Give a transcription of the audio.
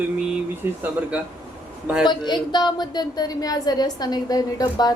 मी विशेषतः बरं का बाहेर. पण एकदा मध्यंतरी मी आजारी असताना एकदा यांनी डब्बा.